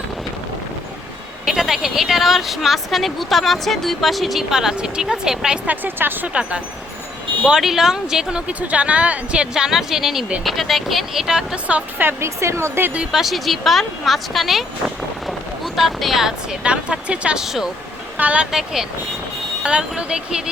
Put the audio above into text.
এটা দেখেন, এটার আবার মাঝখানে বুতাম আছে, দুই পাশে জিপার আছে, ঠিক আছে? প্রাইস থাকছে 400 টাকা। বডি লং, যে কোনো কিছু জানার জেনে নেবেন। এটা দেখেন, এটা একটা সফট ফ্যাব্রিক্সের মধ্যে, দুই পাশে জিপার, মাঝখানে বুতাম দেয়া আছে, দাম থাকছে 400। কালার দেখেন, কালারগুলো দেখিয়ে।